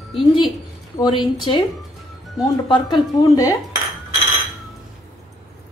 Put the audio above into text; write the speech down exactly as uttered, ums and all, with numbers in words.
இஞ்சி ஒரு இன்ச்சு, மூன்று பற்கள் பூண்டு.